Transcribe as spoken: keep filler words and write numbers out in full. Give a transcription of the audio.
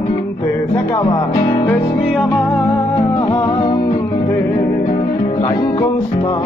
Se acaba. Es mi amante, la inconstante.